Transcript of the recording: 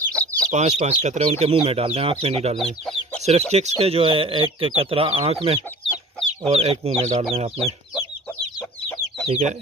5-5 कतरे उनके मुंह में डालने हैं, आँख में नहीं डालने हैं। सिर्फ चिक्स के जो है एक कतरा आँख में और एक मुंह में डालना है आपने, ठीक है।